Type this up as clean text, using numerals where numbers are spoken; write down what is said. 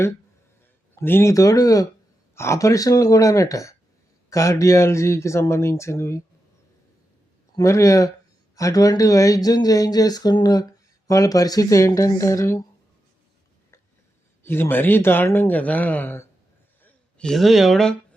దీనికి తోడు ఆపరేషన్లు కూడానట, కార్డియాలజీకి సంబంధించినవి. మరి అటువంటి వైద్యం చేయించేసుకున్న వాళ్ళ పరిస్థితి ఏంటంటారు? ఇది మరీ దారుణం కదా. ఏదో ఎవడో.